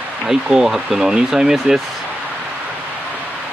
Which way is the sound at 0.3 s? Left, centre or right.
Centre.